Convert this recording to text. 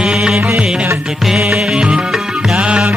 Naan jettee.